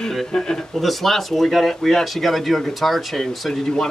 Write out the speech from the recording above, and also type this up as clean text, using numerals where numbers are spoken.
Well, this last one, we actually got to do a guitar change. So did you want